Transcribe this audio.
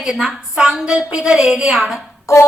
സാങ്കല്പിക രേഖയാണ്.